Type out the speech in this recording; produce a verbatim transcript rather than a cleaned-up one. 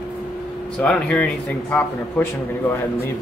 So I don't hear anything popping or pushing. We're gonna go ahead and leave.